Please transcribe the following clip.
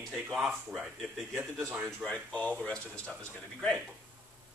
Take off right. If they get the designs right, all the rest of the stuff is going to be great.